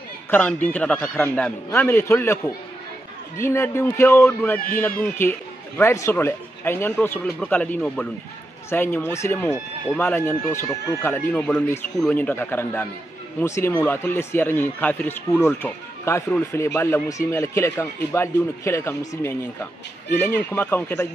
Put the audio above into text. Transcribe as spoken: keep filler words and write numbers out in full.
Karan dinkita ka karandami ngamire tolle ko dina dunke o duna dina dunke right sotole ay nyanto sotole pour kala dino balundi. Say ñi muslimo o mala nyanto soto pour kala dino balundi school o nyinto ka karandami. Muslimo lo atolle siyara ñi kafir school to kafirul fele balla muslimi al kele kan e bal diwno kele kan muslimi nyin kan ila ñin kuma kan keta.